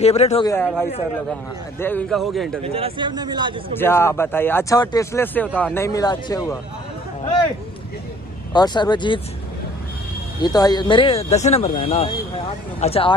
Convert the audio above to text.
Favourite हो गया है भाई सर लोग। हाँ देख इनका हो गया इंटरव्यू। सेव नहीं मिला जिसको जा बताइए, अच्छा हुआ टेस्टलेस से होता, नहीं मिला अच्छे हुआ। और सर्वजीत ये तो है मेरे 10वें नंबर में है ना? अच्छा।